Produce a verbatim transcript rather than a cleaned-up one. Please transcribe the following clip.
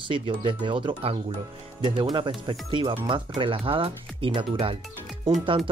Sitio desde otro ángulo, desde una perspectiva más relajada y natural, un tanto.